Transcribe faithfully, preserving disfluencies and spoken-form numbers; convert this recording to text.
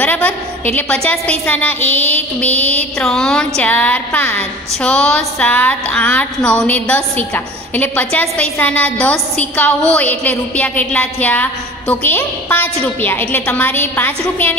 બરાબર? એટલે પચાસ પૈસાના એક, બે, ત્રણ, ચાર, પાંચ, છ, સાત, આઠ, નવ ને દસ સિક્કા. એટલે પચાસ પૈસાના દસ સિક્કા હોય એટલે રૂપિયા કેટલા થયા? તો કે પાંચ રૂપિયા. એટલે તમારી પાંચ રૂપિયાની.